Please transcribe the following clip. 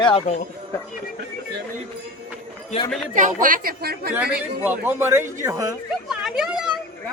આ તો family ભોગો, family ભોગો મરાઈ ગયો.